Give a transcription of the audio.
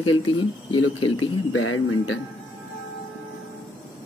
खेलती हैं? ये लोग खेलती हैं बैडमिंटन।